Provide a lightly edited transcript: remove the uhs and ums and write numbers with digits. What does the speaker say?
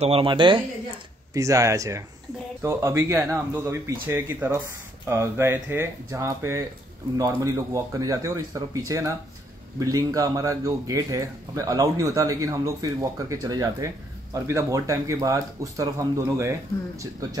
તમારા માટે पिज़्ज़ा आया है। तो अभी क्या है ना, हम लोग अभी पीछे की तरफ गए थे जहाँ पे नॉर्मली लोग वॉक करने जाते हैं, और इस तरफ पीछे है ना बिल्डिंग का हमारा जो गेट है, हमें अलाउड नहीं होता, लेकिन हम लोग फिर वॉक करके चले जाते हैं। और अभी तो बहुत टाइम के बाद उस तरफ हम दोनों गए, तो।